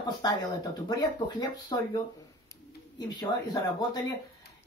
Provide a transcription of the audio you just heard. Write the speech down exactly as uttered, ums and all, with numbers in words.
Поставила эту табуретку, хлеб с солью, и все, и заработали.